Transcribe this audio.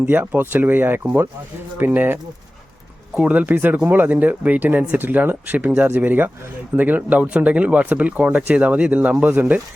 India postal വഴി അയക്കുമ്പോൾ. പിന്നെ കൂടുതൽ പീസ് എടുക്കുമ്പോൾ അതിന്റെ വെയിറ്റിനനുസരിച്ചിട്ടാണ് ഷിപ്പിംഗ് ചാർജ് വരിക. എന്തെങ്കിലും ഡൗട്ട്സ് ഉണ്ടെങ്കിൽ വാട്സപ്പിൽ കോൺടാക്ട് ചെയ്താൽ മതി. ഇതിൽ നമ്പേഴ്സ് ഉണ്ട്.